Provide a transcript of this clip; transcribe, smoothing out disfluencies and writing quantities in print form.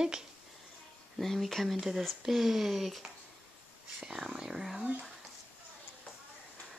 And then we come into this big family room.